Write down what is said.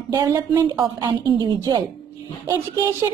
Development of an individual. Education.